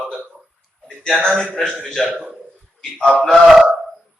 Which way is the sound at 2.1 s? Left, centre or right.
Right.